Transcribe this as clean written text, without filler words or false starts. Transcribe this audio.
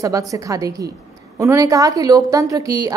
सबक सिखा देगी। उन्होंने कहा कि लोकतंत्र की।